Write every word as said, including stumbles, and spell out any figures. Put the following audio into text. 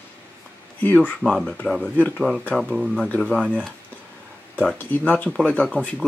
I już mamy, prawe Virtual Cable, nagrywanie. Tak, i na czym polega konfiguracja?